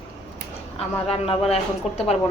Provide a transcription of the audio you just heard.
আমার রান্না বাড়া এখন করতে পারবো।